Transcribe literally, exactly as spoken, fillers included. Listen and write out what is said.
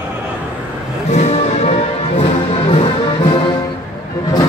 (no speech)